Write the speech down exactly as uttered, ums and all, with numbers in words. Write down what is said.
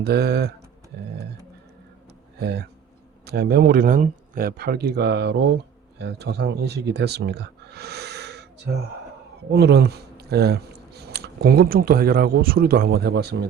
예, 예, 예, 메모리는 예, 팔 기가로 예, 정상 인식이 됐습니다. 자, 오늘은 예, 궁금증도 해결하고 수리도 한번 해봤습니다.